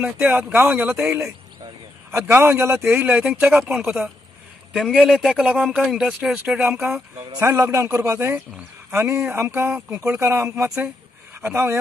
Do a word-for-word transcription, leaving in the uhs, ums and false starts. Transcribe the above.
ते आतां गांवां गेलो ते येयले, आतां गांवां गेलो ते येयले, तेंका चॅकअप कोण करता तेमगेले? तेका लागून आमकां इंडस्ट्रियल एस्टेट आमकां सायन लॉकडावन करपा जाय आनी आमकां कुंकळकारां आमकां मातशें आतां हांव हें.